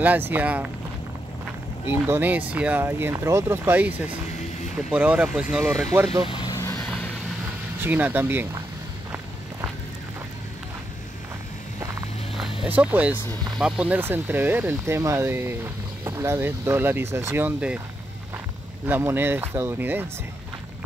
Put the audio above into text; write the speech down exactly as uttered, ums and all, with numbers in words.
Malasia, Indonesia y entre otros países que por ahora pues no lo recuerdo. China también. Eso pues va a ponerse a entrever el tema de la desdolarización de la moneda estadounidense.